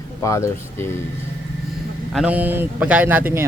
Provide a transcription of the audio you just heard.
Father's Day. Anong pagkain natin ngayon?